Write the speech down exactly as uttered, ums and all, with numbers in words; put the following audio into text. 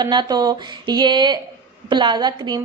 करना। तो ये प्लाजा क्रीम।